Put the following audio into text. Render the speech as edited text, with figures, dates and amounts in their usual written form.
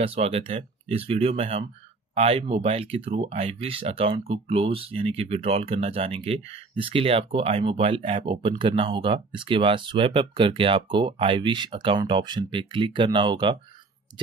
का स्वागत है। इस वीडियो में हम आई मोबाइल के through I wish account को क्लोज यानी कि विड्रॉल करना जानेंगे। इसके लिए आपको आई mobile app open करना होगा। इसके बाद स्वैप अप करके आपको I wish account option पे क्लिक करना होगा।